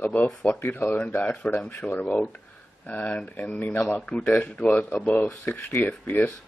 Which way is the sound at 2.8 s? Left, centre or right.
Left.